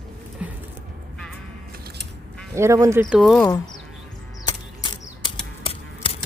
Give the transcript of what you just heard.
여러분들도.